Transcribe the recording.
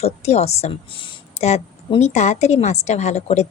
সত্যি অসম। তা উনি তাড়াতাড়ি মাছটা ভালো করে।